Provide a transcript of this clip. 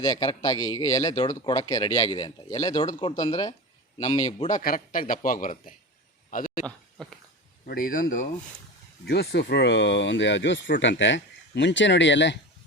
ಇದೆ ಕರೆಕ್ಟಾಗಿ ಈಗ ಎಲೆ ದೊಡ್ಡದು ಕೊಡೋಕ್ಕೆ ರೆಡಿಯಾಗಿದೆ ಅಂತ. ಎಲೆ ದೊಡ್ಡದು ಕೊಡ್ತಂದರೆ ನಮ್ಮ ಈ ಬುಡ ಕರೆಕ್ಟಾಗಿ ದಪ್ಪವಾಗಿ ಬರುತ್ತೆ ಅದು. ನೋಡಿ, ಇದೊಂದು ಒಂದು ಜ್ಯೂಸ್ ಫ್ರೂಟ್ ಅಂತೆ. ಮುಂಚೆ ನೋಡಿ ಎಲೆ.